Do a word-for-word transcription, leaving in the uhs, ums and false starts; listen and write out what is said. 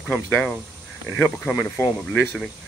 Comes down, and help will come in the form of listening.